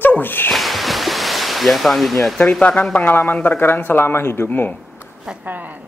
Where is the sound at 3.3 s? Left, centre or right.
Left.